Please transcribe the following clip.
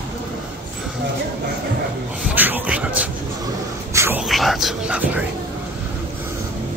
Chocolate. Chocolate. Lovely.